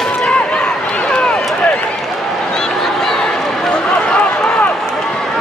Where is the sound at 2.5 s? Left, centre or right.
Centre.